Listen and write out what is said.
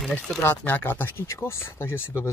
Nechce brát nějaká taštičkos, takže si to vezmu.